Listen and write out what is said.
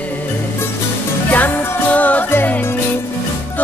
Κι αν κοντένει.